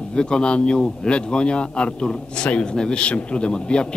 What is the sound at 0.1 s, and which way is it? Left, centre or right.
A man's voice, centre.